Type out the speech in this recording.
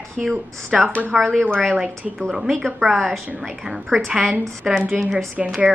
Cute stuff with Harley where I like take the little makeup brush and like kind of pretend that I'm doing her skincare.